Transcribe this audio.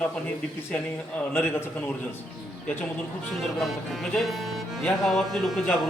आपण हे DPC आणि नरेगाचं कन्व्हर्जन्स याच्यामधून खूप सुंदर ग्रामपंचायत, म्हणजे या गावातले लोक जागरूक.